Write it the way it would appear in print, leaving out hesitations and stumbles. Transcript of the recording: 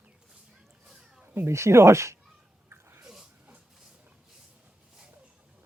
বেশি রস।